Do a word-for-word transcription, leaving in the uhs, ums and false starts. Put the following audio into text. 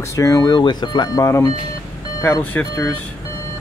Steering wheel with the flat bottom, paddle shifters.